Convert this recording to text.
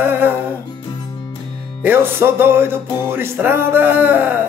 Eu sou doido por estrada.